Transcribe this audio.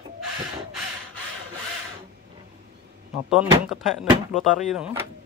Nonton neng kethek neng lotari neng.